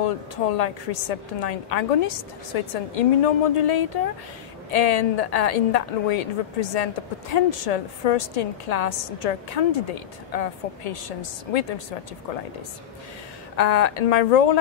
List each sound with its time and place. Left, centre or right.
0.0 s a woman's voice: left
13.6 s a woman's voice: left